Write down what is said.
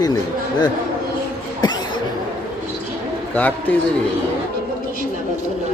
নেই, হ্যাঁ, কাটতেই দেরি। সীমাবদ্ধ।